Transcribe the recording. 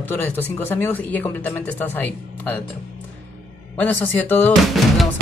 Capturas de tus 5 amigos y ya completamente estás ahí adentro. Bueno, eso ha sido todo. Nos vemos.